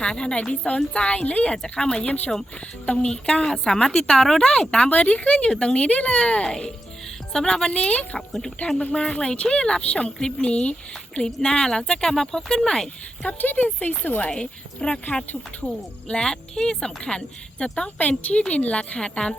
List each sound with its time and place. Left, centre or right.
0.0 s speech: centre
1.6 s speech: centre
3.1 s speech: centre
8.3 s speech: centre
12.1 s speech: centre
13.2 s speech: left
14.3 s speech: centre
15.0 s speech: left
15.6 s speech: centre
17.8 s speech: left